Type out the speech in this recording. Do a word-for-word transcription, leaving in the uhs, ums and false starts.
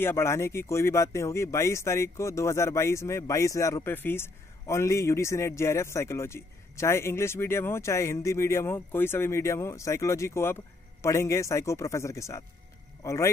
या बढ़ाने की कोई भी बात नहीं होगी। बाईस तारीख को दो हज़ार बाईस में बाईस हज़ार रुपये fees only U G C NET J R F psychology, चाहे इंग्लिश मीडियम हो चाहे हिंदी मीडियम हो, कोई सा भी मीडियम हो, साइकोलॉजी को आप पढ़ेंगे साइको प्रोफेसर के साथ। ऑलराइट।